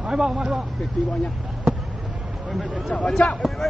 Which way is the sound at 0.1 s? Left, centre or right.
Right.